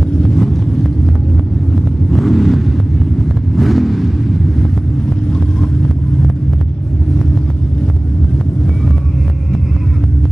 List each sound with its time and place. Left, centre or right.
0.2 s vehicle: centre
2.0 s vehicle: centre